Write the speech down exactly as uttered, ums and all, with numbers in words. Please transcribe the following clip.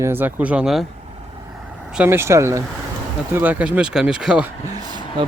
Zakurzone. Przynajmniej szczelne. A tu chyba jakaś myszka mieszkała.